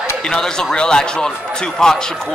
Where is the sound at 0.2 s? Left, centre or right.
Centre.